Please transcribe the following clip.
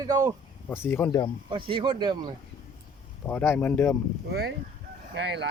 เก่า พ่อสีคนเดิม พ่อสีคนเดิม ต่อได้เหมือนเดิม เฮ้ย ง่ายหลาย